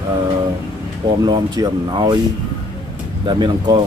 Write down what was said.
ពំនាំជាអំណោយដែលមានអង្គ។